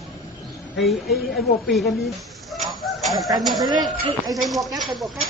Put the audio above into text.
ไอ้หมวกปีกก็มี ใส่หมวกไปเลยไอ้ใส่หมวกแก๊ปใส่หมวกแก๊ป